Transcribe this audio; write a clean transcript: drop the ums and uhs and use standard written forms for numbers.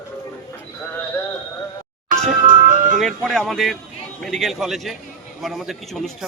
এবং এরপরে আমাদের মেডিকেল কলেজে আবার আমাদের কিছু অনুষ্ঠান।